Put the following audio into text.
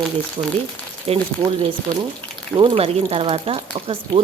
వేసుకోండి. 2 స్పూన్లు వేసుకొని నూనె మరిగిన తర్వాత ఒక స్పూన్.